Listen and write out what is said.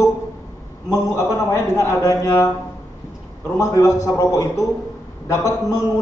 Apa namanya, dengan adanya rumah bebas asap rokok itu dapat.